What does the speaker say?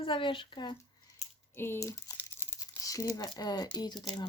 Zawieszkę i śliwę, i tutaj mam.